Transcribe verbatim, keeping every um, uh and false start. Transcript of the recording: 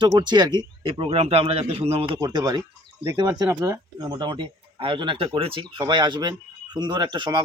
করছি আর কি, এই প্রোগ্রামটা আমরা যাতে সুন্দর মতো করতে পারি। দেখতে পাচ্ছেন আপনারা, মোটামুটি আয়োজন একটা করেছি, সবাই আসবেন, সুন্দর একটা সমাগম।